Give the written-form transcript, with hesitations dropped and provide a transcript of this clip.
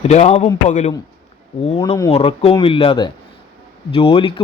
രാവും പകലും ഊണും ഉറക്കവുമില്ലാതെ ജോലിക്ക്.